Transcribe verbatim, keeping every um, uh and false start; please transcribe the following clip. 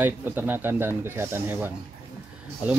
Baik peternakan dan kesehatan hewan. Halo.